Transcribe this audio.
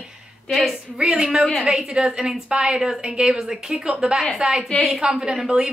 Just really motivated us and inspired us and gave us a kick up the backside to be confident and believe.